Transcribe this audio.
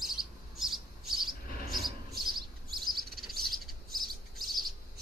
(no speech)